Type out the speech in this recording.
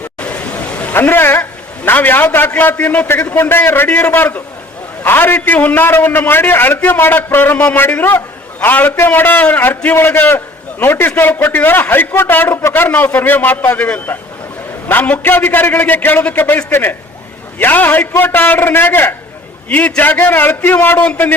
ಅಂದ್ರೆ ನಾವ್ ಯಾವ ದಾಖಲಾತಿಯನ್ನು ತೆಗೆದುಕೊಂಡೇ ರೆಡಿ ಇರಬಾರ್ದು. ಆ ರೀತಿ ಹುನ್ನಾರವನ್ನು ಮಾಡಿ ಅಳತೆ ಮಾಡಕ್ ಪ್ರಾರಂಭ ಮಾಡಿದ್ರು. ಆ ಅಳತೆ ಮಾಡೋ ಅರ್ಜಿ ಒಳಗೆ ನೋಟಿಸ್ ಒಳಗೆ ಕೊಟ್ಟಿದ್ದಾರೆ, high court order ಪ್ರಕಾರ ನಾವು ಸರ್ವೆ ಮಾಡ್ತಾ ಇದೀವಿ ಅಂತ. ನಾನು ಮುಖ್ಯಾಧಿಕಾರಿಗಳಿಗೆ ಕೇಳೋದಕ್ಕೆ ಬಯಸ್ತೇನೆ, ಯಾವ ಹೈಕೋರ್ಟ್ ಆರ್ಡರ್ನ್ಯಾಗ ಈ ಜಾಗನ ಅಳತಿ ಮಾಡುವಂತ.